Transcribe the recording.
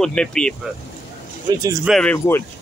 Good, mi people. Which is very good.